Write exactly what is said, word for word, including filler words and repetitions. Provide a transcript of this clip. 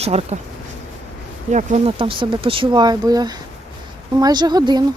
Шарка. Як вона там себе почуває, бо я, ну, майже годину.